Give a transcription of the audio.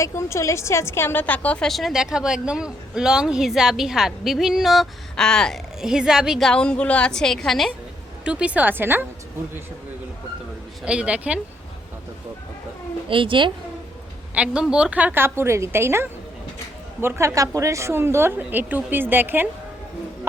আলাইকুম, চলে এসেছি আজকে আমরা তাকওয়া ফ্যাশনে। দেখাবো একদম লং হিজাবি হার, বিভিন্ন হিজাবি গাউনগুলো আছে এখানে, টু পিসও আছে না? এই যে দেখেন, এই যে একদম বোরখার কাপড়েরই, তাই না? বোরখার কাপড়ের সুন্দর এই টু পিস দেখেন।